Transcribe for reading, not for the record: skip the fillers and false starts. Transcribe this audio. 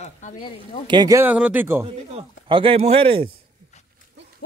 A ver, no. ¿Quién queda, solo Tico? Ok, mujeres.